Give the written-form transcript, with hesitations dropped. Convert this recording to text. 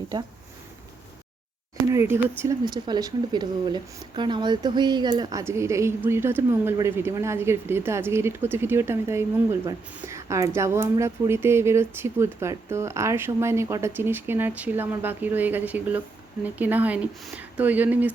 এটা এখানে রেডি হচ্ছিলাম মিস্টার পালের সঙ্গে বেরোবো বলে, কারণ আমাদের তো হয়েই গেল আজকে। এই ভিডিওটা হচ্ছে মঙ্গলবারের ভিডিও, মানে আজকের ভিডিও, যেহেতু আজকে এডিট করছি ভিডিওটা আমি, তাই মঙ্গলবার। আর যাবো আমরা পুরীতে, বেরোচ্ছি বুধবার। তো আর সময় নেই, কটা জিনিস কেনার ছিল আমার বাকি রয়ে গেছে, সেগুলো মানে কেনা হয়নি। তো ওই জন্যে।